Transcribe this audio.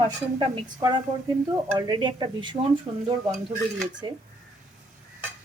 মাশরুমটা mix করার পর কিন্তু অলরেডি একটা ভীষণ সুন্দর গন্ধ বেরিয়েছে।